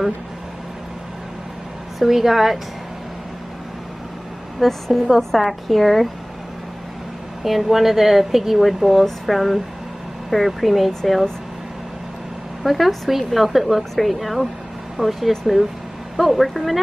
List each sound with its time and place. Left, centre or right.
2.0 s a woman's voice: centre
4.6 s speech: centre
7.4 s speech: centre
12.6 s speech: centre